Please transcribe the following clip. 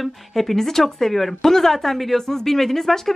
Hepinizi çok seviyorum. Bunu zaten biliyorsunuz. Bilmediğiniz başka